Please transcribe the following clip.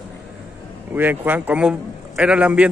Muy bien, Juan, ¿cómo era el ambiente?